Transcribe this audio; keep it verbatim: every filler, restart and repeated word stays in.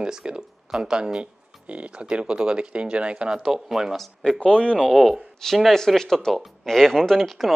ですけど、簡単にかけることができていいんじゃないかなと思います。で、こういうのを信頼する人と、えー、本当に効くの？